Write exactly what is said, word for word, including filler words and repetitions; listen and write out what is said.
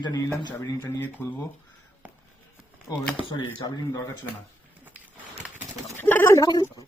নিয়ে নিলাম, চাবি রিংটা নিয়ে খুলবো। ও সরি, চাবি রিং দরকার ছিল না।